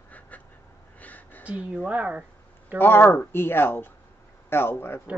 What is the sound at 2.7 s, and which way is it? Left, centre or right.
Speech, left.